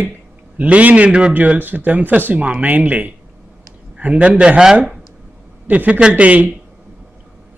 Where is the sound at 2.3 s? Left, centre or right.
Right.